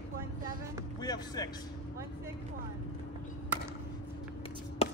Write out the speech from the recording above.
1 7. We have 6. 1 6 1.